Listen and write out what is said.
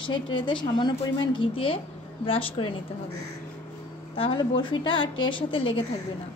সেই ট্রেতে সামান্য পরিমাণ ঘি দিয়ে ব্রাশ করে নিতে হবে, তাহলে বরফিটা আর ট্রের সাথে লেগে থাকবে না।